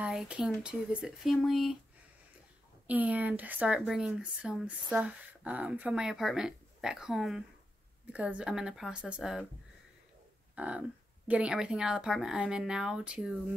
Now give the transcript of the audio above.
I came to visit family and start bringing some stuff from my apartment back home because I'm in the process of getting everything out of the apartment I'm in now to